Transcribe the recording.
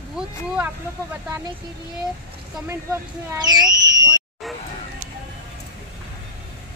भूत हूँ आप लोग को बताने के लिए कमेंट बॉक्स में आए।